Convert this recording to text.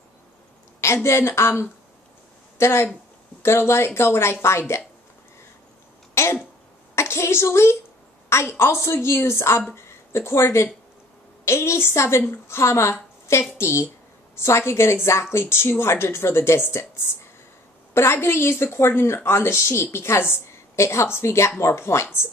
And then I'm going to let it go when I find it. And occasionally, I also use the coordinate 87, 50 so I can get exactly 200 for the distance. But I'm going to use the coordinate on the sheet because it helps me get more points.